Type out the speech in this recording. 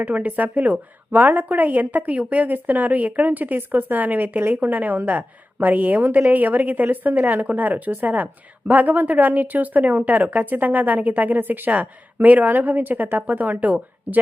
ఉన్నటువంటి సభ్యులు వాళ్ళకు కూడా ఎంతకు ఉపయోగిస్తున్నారు, ఎక్కడి నుంచి తీసుకొస్తున్నారు అనేవి తెలియకుండానే ఉందా? మరి ఏముందిలే, ఎవరికి తెలుస్తుందిలే అనుకున్నారు. చూసారా, భగవంతుడు అన్ని చూస్తూనే ఉంటారు. ఖచ్చితంగా దానికి తగిన శిక్ష మీరు అనుభవించక తప్పదు అంటూ.